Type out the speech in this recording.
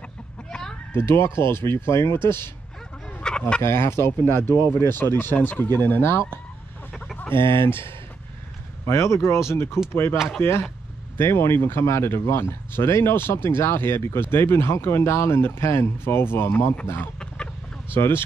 Yeah? The door closed. Were you playing with this? Okay, I have to open that door over there so these hens can get in and out. And my other girls in the coop way back there, they won't even come out of the run. So they know something's out here because they've been hunkering down in the pen for over a month now. So this